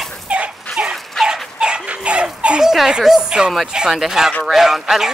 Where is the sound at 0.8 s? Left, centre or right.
Right.